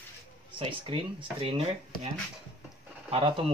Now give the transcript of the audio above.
Sa screen, strainer, yan. Para